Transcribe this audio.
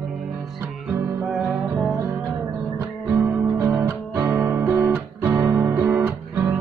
Disimpan.